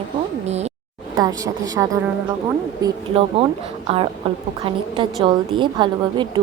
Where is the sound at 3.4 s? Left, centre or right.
Right.